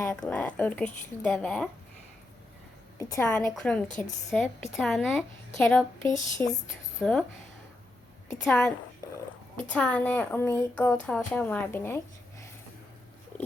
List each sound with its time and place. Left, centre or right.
0.0 s speech: centre
3.0 s speech: centre
6.1 s speech: centre
7.0 s speech: centre
8.4 s speech: centre